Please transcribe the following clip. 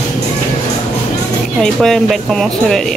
Ahí pueden ver cómo se vería.